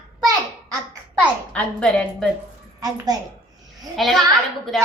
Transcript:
அக்பர். அக்பர். அக்பர். அக்பர். எல்லாமே கதை புக்கு தான்.